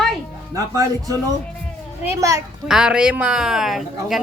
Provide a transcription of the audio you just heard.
Napalik suno. Remark. Ah, Remar.